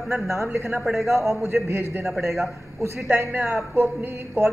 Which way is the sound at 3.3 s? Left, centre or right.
Right.